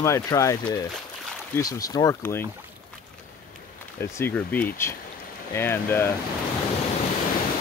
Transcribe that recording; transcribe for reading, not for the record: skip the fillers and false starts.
I might try to do some snorkeling at Secret Beach and.